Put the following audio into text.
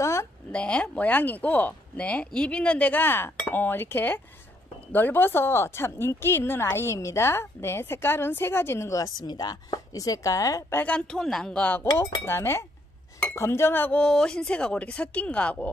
네, 모양이고, 네, 잎 있는 데가 이렇게 넓어서 참 인기 있는 아이입니다. 네, 색깔은 세 가지 있는 것 같습니다. 이 색깔 빨간 톤 난 거하고, 그 다음에 검정하고 흰색하고 이렇게 섞인 거하고.